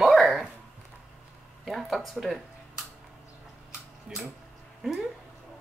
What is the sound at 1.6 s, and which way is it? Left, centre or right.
Speech, centre.